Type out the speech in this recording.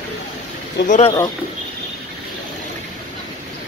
Si Durer, oh.